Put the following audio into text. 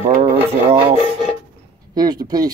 Burrs are off. Here's the piece.